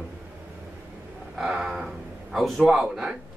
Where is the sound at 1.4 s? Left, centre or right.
Centre.